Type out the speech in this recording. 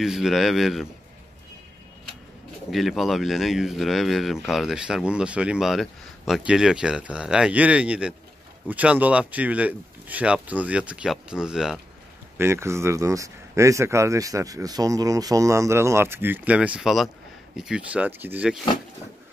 100 liraya veririm. Gelip alabilene 100 liraya veririm kardeşler. Bunu da söyleyeyim bari. Bak geliyor keratalar. Ya yürüyün gidin. Uçan dolapçıyı bile şey yaptınız, yatık yaptınız ya. Beni kızdırdınız. Neyse kardeşler, son durumu sonlandıralım. Artık yüklemesi falan 2-3 saat gidecek.